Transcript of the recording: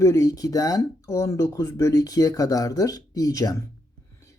Bölü 2'den 19 bölü 2'ye kadardır diyeceğim.